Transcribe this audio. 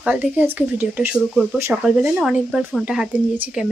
সকাল থেকে আজকে ভিডিওটা শুরু করব। সকালবেলা না অনেকবার ফোনটা হাতে নিয়েছি, ক্যামেরা।